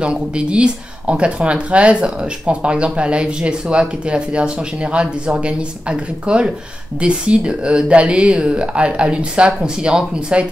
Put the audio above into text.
Dans le groupe des 10. En 93, je pense par exemple à la FGSOA, qui était la Fédération Générale des Organismes Agricoles, décide d'aller à l'UNSA, considérant que l'UNSA